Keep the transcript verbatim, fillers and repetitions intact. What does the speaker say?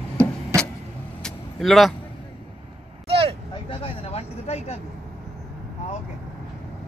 ഇല്ലടാ. ടൈറ്റാക്കാ, ഇത് ടൈറ്റാക്ക്. ആ, ഓക്കെ.